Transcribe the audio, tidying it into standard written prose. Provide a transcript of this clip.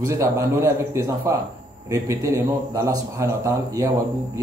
Vous êtes abandonné avec tes enfants. Répétez les noms d'Allah subhanahu wa ta'ala, Ya Wadud,